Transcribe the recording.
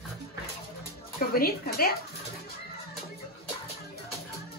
Ficou bonito o cabelo?